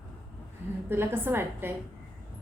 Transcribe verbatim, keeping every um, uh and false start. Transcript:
तुला कसं वाटतंय?